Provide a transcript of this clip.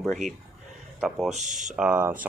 Overheat. Tapos sa